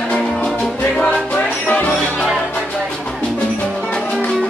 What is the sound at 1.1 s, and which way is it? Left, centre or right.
Music, left.